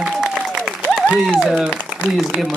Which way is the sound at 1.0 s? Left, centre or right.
Centre.